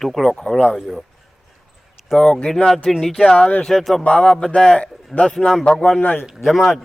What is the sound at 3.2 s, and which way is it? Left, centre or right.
Speech, left.